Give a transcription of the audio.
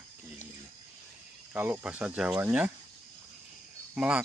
Kalau bahasa Jawanya